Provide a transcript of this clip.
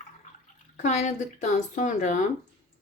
Kaynadıktan sonra.